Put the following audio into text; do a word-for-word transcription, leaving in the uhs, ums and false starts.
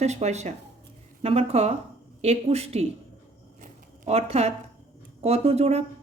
পয়সা। নাম্বার খ, একুশটি, অর্থাৎ কত জোড়া?